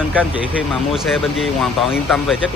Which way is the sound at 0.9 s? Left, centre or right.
Centre.